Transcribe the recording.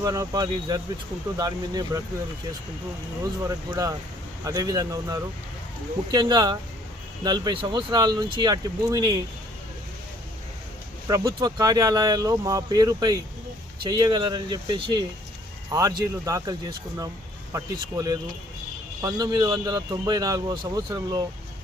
జీవనోపాధి జరిపించుకుంటూ దాని మీదనే బ్రతుకు చేసుకుంటూ ఈ రోజు వరకు కూడా అదేవిధంగా ఉన్నారు. ముఖ్యంగా 40 సంవత్సరాల నుంచి అట్టి భూమిని ప్రభుత్వ కార్యాలయాల్లో మా పేరుపై చేయగలరని చెప్పేసి ఆర్జీలు దాఖలు చేసుకున్నాం, పట్టించుకోలేదు. 1994వ సంవత్సరంలో.